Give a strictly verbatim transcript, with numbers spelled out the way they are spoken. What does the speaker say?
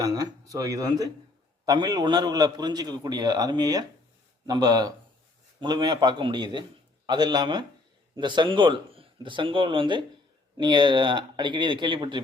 So இது வந்து தமிழ் உணர்வுகளை புரிஞ்சிக்கக்கூடிய அருமையை நம்ம முழுமையாக பார்க்க முடியுது. அது இல்லாமல் இந்த செங்கோல் இந்த செங்கோல் வந்து நீங்கள் அடிக்கடி இதை கேள்விப்பட்டிருப்பீங்க.